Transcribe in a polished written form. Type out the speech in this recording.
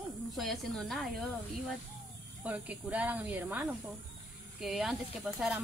No estoy haciendo nada, yo iba porque curaran a mi hermano, porque antes que pasara.